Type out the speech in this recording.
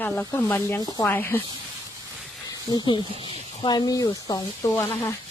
แล้วก็มาเลี้ยงควาย นี่ควายมีอยู่สองตัวนะคะ